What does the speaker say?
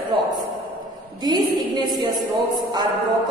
Rocks. These igneous rocks are broken.